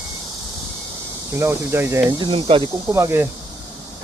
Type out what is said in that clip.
김남호 팀장 이제 엔진룸까지 꼼꼼하게.